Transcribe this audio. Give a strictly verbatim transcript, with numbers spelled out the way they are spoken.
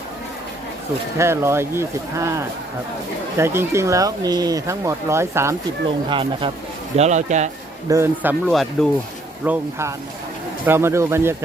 สุดแค่ ร้อยยี่สิบห้า ครับ แต่จริงๆแล้วมีทั้งหมด ร้อยสามสิบ โรงทานนะครับ เดี๋ยวเราจะเดินสำรวจดูโรงทานนะครับ เรามาดูบรรยากาศ